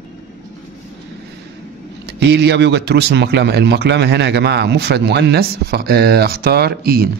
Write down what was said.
Il y a بيوجد trousse المقلمة. المقلمة هنا يا جماعة مفرد مؤنث، فاختار une.